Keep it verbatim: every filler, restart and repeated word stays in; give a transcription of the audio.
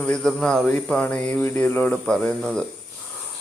വിതരണ അറിയിപ്പാണ് ഈ വീഡിയോയിലൂടെ പറയുന്നത്.